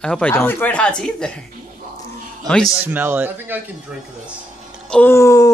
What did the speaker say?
I hope I don't. I don't like Red Hots either. Let me smell it. I think I can drink this. Oh.